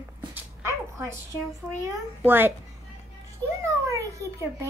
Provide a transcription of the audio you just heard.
I have a question for you. What? Do you know where you keep your